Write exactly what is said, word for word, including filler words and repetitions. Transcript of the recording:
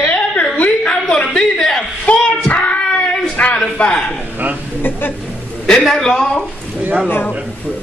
Every week I'm gonna be there four times out of five. Huh? Isn't that long? Not long.